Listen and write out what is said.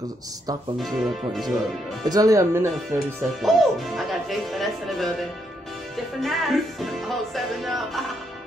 Because it's stuck on 0.0. It's only a minute and 30 seconds. Ooh, I got Jay Finesse in the building. Jay Finesse. 070.